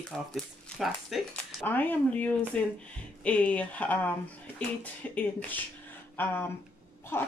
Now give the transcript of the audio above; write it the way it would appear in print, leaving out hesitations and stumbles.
Off this plastic. I am using a 8-inch pot.